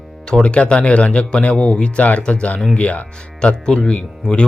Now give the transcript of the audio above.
थोडक्यात आणि रंजकपणे व ओवीचा अर्थ जाणून घ्या. तत्पूर्वी व्हिडिओ.